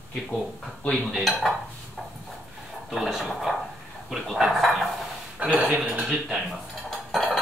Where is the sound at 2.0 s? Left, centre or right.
Centre.